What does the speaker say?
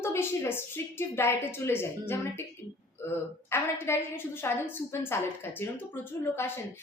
বেশি রেস্ট্রিকটিভ ডায়েটে চলে যাই, যেমন এমন একটা ডায়েট যেখানে শুধু সারাদিন soup and salad খাচ্ছে, এরকম তো প্রচুর লোক আসেন।